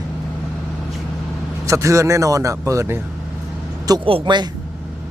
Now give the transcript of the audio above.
สะเทือนแน่นอนอ่ะ เปิดเนี่ย จุกอกไหม?